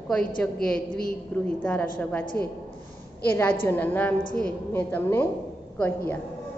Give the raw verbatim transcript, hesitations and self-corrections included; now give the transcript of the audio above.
કઈ જગ્યાએ દ્વિગૃહી ધારાસભા છે એ રાજ્યોના નામ છે મેં તમને કહ્યા.